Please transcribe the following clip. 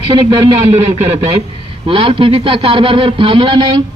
शैक्षणिक धरणे आंदोलन करत आहेत. लाल फितीचा कारभार जर थांबला नाही.